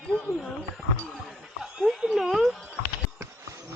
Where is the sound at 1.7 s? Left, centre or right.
Centre.